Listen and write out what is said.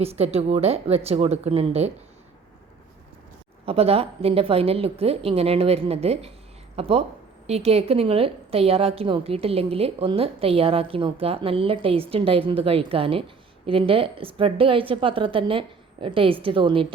Biscuit കൂടെ വെച്ച് കൊടുക്കുന്നുണ്ട്. അപ്പോൾ അതാ ഇതിന്റെ ഫൈനൽ ലുക്ക് ഇങ്ങനെയാണ് വരുന്നത്. അപ്പോൾ ഈ കേക്ക് നിങ്ങൾ തയ്യാറാക്കി നോക്കിയിട്ടില്ലെങ്കിൽ ഒന്ന് തയ്യാറാക്കി നോക്കുക. നല്ല ടേസ്റ്റ് ഉണ്ടായിരുന്നു കഴിക്കാൻ. ഇതിന്റെ സ്പ്രെഡ് കഴിച്ചപ്പോൾ അത്ര തന്നെ ടേസ്റ്റ് തോന്നിയിട്ടില്ല.